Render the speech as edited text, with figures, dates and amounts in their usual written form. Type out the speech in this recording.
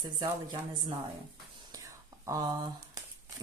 Це взяли, я не знаю.